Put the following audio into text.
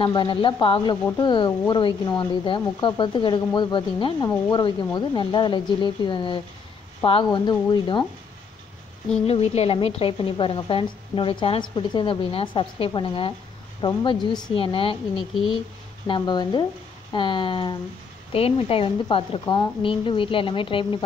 நம்ம நல்லா பாகில் போட்டு ஊற வைக்கணும். அந்த இதை முக்கால் பதத்துக்கு எடுக்கும்போது பார்த்திங்கன்னா நம்ம ஊற வைக்கும் போது நல்லா அதில் ஜிலேபி பாகு வந்து ஊறிடும். நீங்களும் வீட்டில் எல்லாமே ட்ரை பண்ணி பாருங்கள் ஃப்ரெண்ட்ஸ். என்னோடய சேனல்ஸ் பிடிச்சிருந்து அப்படின்னா சப்ஸ்கிரைப் பண்ணுங்கள். ரொம்ப ஜூஸியான இன்றைக்கி நம்ம வந்து தேன் மிட்டாய் வந்து பார்த்துருக்கோம். நீங்களும் வீட்டில் எல்லாமே ட்ரை பண்ணி.